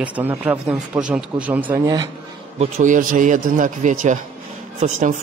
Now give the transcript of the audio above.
Jest to naprawdę w porządku urządzenie, bo czuję, że jednak, wiecie, coś tam.